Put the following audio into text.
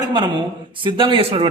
మనము సిద్ధంగా చేసినటువంటి.